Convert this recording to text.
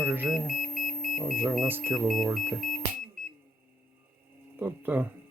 Режимі, отже, у нас кіловольти. Тобто